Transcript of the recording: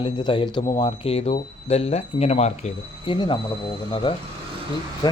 Inch തയ്യൽ തുമ്പ് mark ചെയ്തു. ഇതെല്ലാം ഇങ്ങനെ മാർക്ക് ചെയ്തു. ഇനി നമ്മൾ പോകുന്നത് ഈ